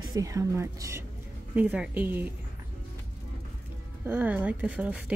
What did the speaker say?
Let's see how much. These are 8. Oh, I like this little